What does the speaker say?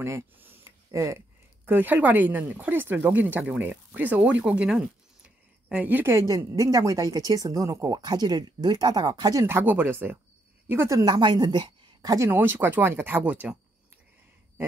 그 혈관에 있는 콜레스테롤 녹이는 작용을 해요. 그래서 오리고기는 이렇게 이제 냉장고에다 이렇게 재서 넣어놓고 가지를 늘 따다가 가지는 다 구워버렸어요. 이것들은 남아있는데 가지는 온 식구가 좋아하니까 다 구웠죠.